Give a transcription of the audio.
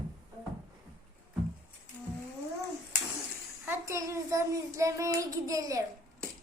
Hadi televizyon izlemeye gidelim.